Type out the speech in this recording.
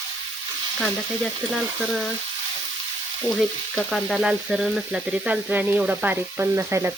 कांदा काही जास्त लालसर, पोहे का कांदा लालसर नसला तरी चालतोय आणि एवढा बारीक पण नसायला.